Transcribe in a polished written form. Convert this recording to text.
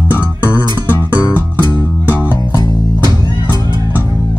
(no speech)